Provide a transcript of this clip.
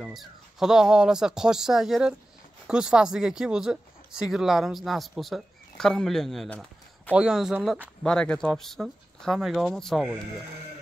Xudo xohlasa qochsa agar kuz fasliga kelib o'zi sigirlarimiz nasib bo'lsa 40 millionga aylanadi. Olgan insonlar baraka topishsin. Hammaga omad, sog' bo'linglar.